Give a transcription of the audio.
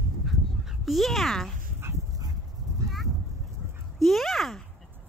Yeah. Yeah.